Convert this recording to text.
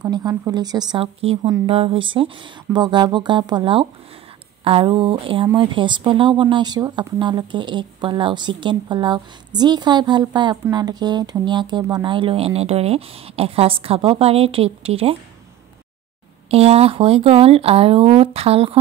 ঢাকনিখন খুলিছোঁ, চাওক কি সুন্দৰ হৈছে বগা বগা পোলাও। আৰু এয়া মই ভেজ পোলাও বনাইছোঁ। আপোনালোকে এগ পোলাও, চিকেন পোলাও যি খাই ভাল পায় আপোনালোকে ধুনীয়াকৈ বনাই লৈ এনেদৰে এসাঁজ খাব পাৰে তৃপ্তিৰে। এয়া হৈ গ'ল আৰু থালখন।